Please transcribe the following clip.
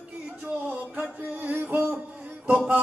की चौखट हो तो।